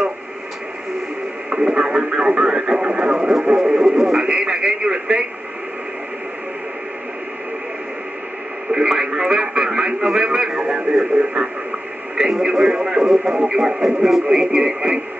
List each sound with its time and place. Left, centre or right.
1.5 s speech: centre
8.7 s speech: centre